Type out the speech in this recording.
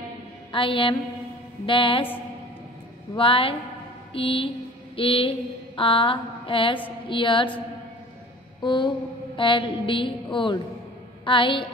I am dash YEARS years, OLD old. I.